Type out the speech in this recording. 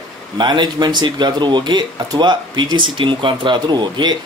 Management ಸೀಟ್ಗಾದರೂ ಹೋಗಿ ಅಥವಾ PGCET ಮುಖಾಂತರ ಆದರೂ ಹೋಗಿ.